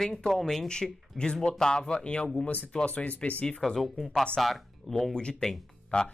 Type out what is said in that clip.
Eventualmente desbotava em algumas situações específicas ou com um passar longo de tempo, tá?